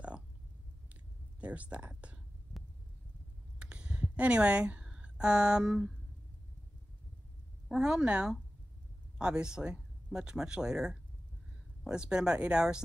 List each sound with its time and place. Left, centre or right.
1.4 s speech: centre
3.5 s a sound: centre
7.6 s speech: centre